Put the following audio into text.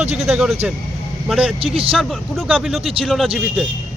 সহযোগিতা করেছেন, মানে চিকিৎসার কোনো গাফিলতি ছিল না জীবিতে।